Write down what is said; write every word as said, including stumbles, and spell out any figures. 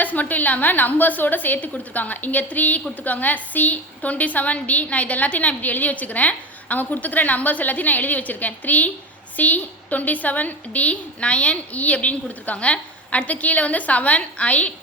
மட்டும் இல்லாமல் நம்பர்ஸோடு சேர்த்து கொடுத்துருக்காங்க. இங்கே த்ரீ கொடுத்துருக்காங்க, C twenty seven D. நான் இது எல்லாத்தையும் நான் இப்படி எழுதி வச்சுக்கிறேன். அவங்க கொடுத்துக்கிற நம்பர்ஸ் எல்லாத்தையும் நான் எழுதி வச்சுருக்கேன். Three C twenty seven D nine E அப்படின்னு கொடுத்துருக்காங்க. அடுத்து கீழே வந்து செவன் ஐ.